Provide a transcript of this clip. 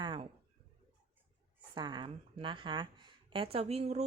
3 นะคะ แอดจะวิ่งรู